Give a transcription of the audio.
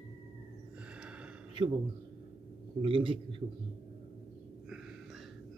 شو بقول؟ كله يمسك شوف.